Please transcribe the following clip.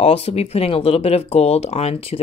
Also be putting a little bit of gold onto the